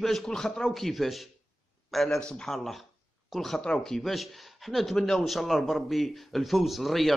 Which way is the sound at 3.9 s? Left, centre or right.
Centre.